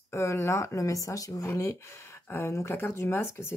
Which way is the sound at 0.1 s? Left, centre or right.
Left.